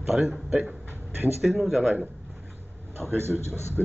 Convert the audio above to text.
誰？え、天智天皇じゃないの？竹内の助。